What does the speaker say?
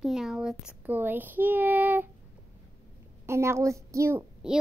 Now let's go right here. And now let's you.